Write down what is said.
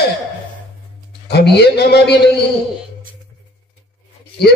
अब ये नामा भी नहीं, ये।